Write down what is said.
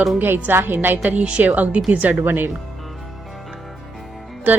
करून घ्यायचं आहे, नाहीतर ही शेव अगदी भिजट बनेल. तर